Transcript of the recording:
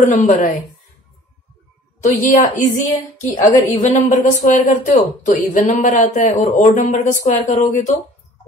Number आए। तो ये इजी है कि अगर इवन नंबर का स्क्वायर करते हो तो इवन नंबर आता है और ऑड नंबर का स्क्वायर करोगे तो।